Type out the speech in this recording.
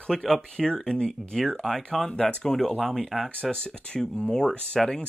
Click up here in the gear icon. That's going to allow me access to more settings.